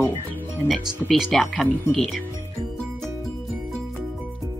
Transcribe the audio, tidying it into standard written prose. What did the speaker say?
And that's the best outcome you can get.